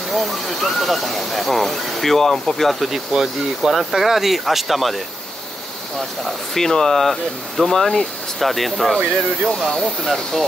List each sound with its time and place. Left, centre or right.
0.1 s speech: centre